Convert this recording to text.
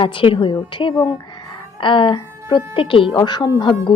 কাছের হয়ে ওঠে এবং প্রত্যেকেই অসম্ভব।